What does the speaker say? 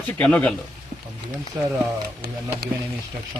কেন গেল? From DM sir, we are not given any instruction.